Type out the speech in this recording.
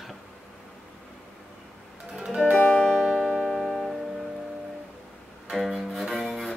ครับ